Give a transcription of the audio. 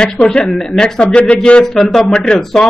Next question, next subject देखिए, strength of material. 100